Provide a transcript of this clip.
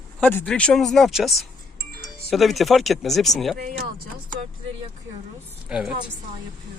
Hadi direksiyonumuzu ne yapacağız? Ya da bitti, fark etmez, hepsini yap. V'yi alacağız. Dörtlüleri yakıyoruz. Evet. Tam sağ yapıyoruz.